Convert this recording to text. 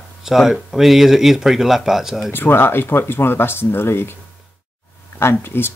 So, I mean, he's a pretty good left back. So he's one of the best in the league, and he's